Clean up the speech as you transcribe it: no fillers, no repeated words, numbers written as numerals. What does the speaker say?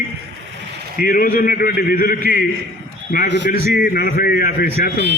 ఈ రోజు ఉన్నటువంటి విధులకి నాకు తెలిసి 40-50%